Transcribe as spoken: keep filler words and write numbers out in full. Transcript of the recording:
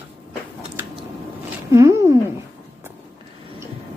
Mmm.